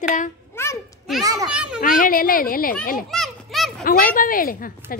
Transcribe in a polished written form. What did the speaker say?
ಹಾಂ ಹೇಳಿ, ಎಲ್ಲ ಹೇಳಿ, ಎಲ್ಲ ಹೇಳಿ, ಎಲ್ಲ. ಹಾಂ ವೈಭವ ಹೇಳಿ. ಹಾಂ ತಡಿ.